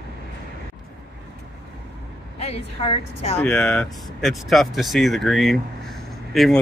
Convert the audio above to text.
That is hard to tell. Yeah, it's tough to see the green, even with